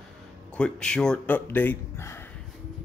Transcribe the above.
Quick short update.